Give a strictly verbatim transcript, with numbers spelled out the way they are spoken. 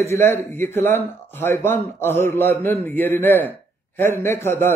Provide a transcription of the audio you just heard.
Yıkılan hayvan ahırlarının yerine her ne kadar